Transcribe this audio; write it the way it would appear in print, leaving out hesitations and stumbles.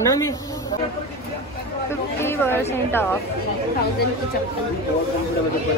50% off. 1000 की चप्पल।